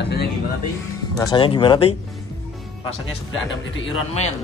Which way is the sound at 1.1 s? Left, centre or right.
Centre.